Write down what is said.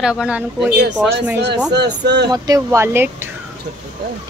ଆପଣମାନଙ୍କୁ ଏଇ ପର୍ସ ମିଳିଯିବ। ମୋତେ ୱାଲେଟ୍।